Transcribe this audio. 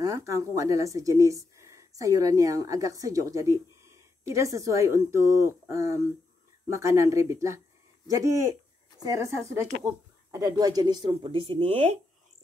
Kangkung adalah sejenis sayuran yang agak sejuk, jadi tidak sesuai untuk makanan rabbit lah. Jadi saya rasa sudah cukup, ada dua jenis rumput di sini.